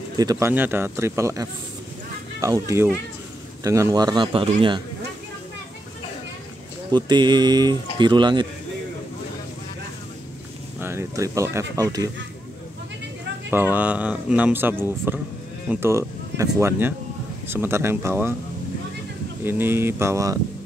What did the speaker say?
Di depannya ada Triple F Audio dengan warna barunya, putih biru langit. Nah, ini Triple F Audio bawa 6 subwoofer untuk F1 nya, sementara yang bawah ini bawa